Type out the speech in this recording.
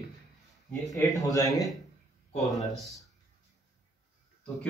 ये 8 हो जाएंगे कॉर्नर्स। तो।